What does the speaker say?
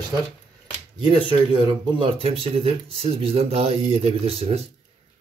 Yine söylüyorum, bunlar temsilidir. Siz bizden daha iyi edebilirsiniz.